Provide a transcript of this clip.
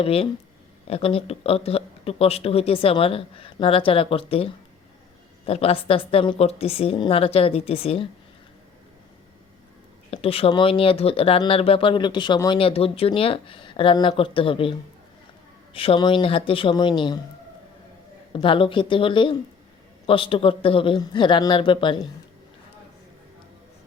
এখন একটু একটু কষ্ট হইতেছে আমার নাড়াচাড়া করতে। তারপর আস্তে আস্তে আমি করতেছি, নাড়াচাড়া দিতেছি। একটু সময় নিয়ে, রান্নার ব্যাপার হলো একটু সময় নিয়ে, ধৈর্য নিয়ে রান্না করতে হবে। সময় নিয়ে, হাতে সময় নিয়ে। ভালো খেতে হলে কষ্ট করতে হবে রান্নার ব্যাপারে।